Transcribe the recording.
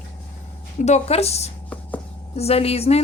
Докерс. Залізний.